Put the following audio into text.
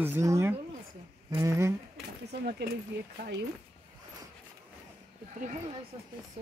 É. A pessoa naquele dia caiu. O privilégio das pessoas.